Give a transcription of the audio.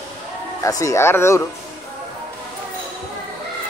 Así, agárrate duro.